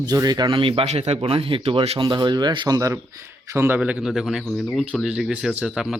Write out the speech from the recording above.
জরুরি, কারণ আমি বাসায় থাকবো না, একটু পরে সন্ধ্যা হয়ে যাবে। সন্ধ্যাবেলা কিন্তু দেখুন এখন কিন্তু 39 ডিগ্রি সেলসিয়াস তাপমাত্রা।